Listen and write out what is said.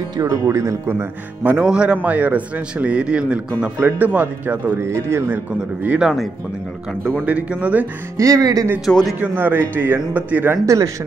കൂടി നിൽക്കുന്ന മനോഹരമായ റെസിഡൻഷ്യൽ ഏരിയയിൽ നിൽക്കുന്ന, ഫ്ലഡ് ബാധിക്കാത്ത ഒരു ഏരിയയിൽ നിൽക്കുന്ന ഒരു വീടാണ് ഇപ്പോൾ നിങ്ങൾ കണ്ടുകൊണ്ടിരിക്കുന്നത്. ഈ വീടിന് ചോദിക്കുന്ന റേറ്റ് 82 ലക്ഷം.